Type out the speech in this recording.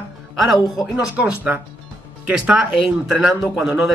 Araujo y nos consta que está entrenando cuando no